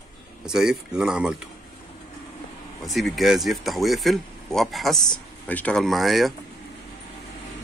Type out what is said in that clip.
اسيف اللي أنا عملته واسيب الجهاز يفتح ويقفل وابحث، هيشتغل معايا.